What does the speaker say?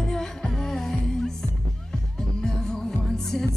Your eyes, I never wanted.